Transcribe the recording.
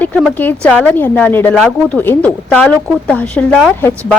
ಕಾರ್ಯಕ್ರಮಕ್ಕೆ ಚಾಲನೆಯನ್ನ ನೀಡಲಾಗುವುದು ಎಂದು ತಾಲೂಕು ತಹಶೀಲ್ದಾರ್ ಎಚ್.